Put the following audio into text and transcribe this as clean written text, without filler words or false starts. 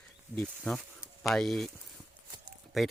ดิบเนาะไป